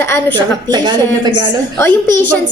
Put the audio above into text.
Gaano siya Tagalog na ka-patience. Tagalog. O, yung patience.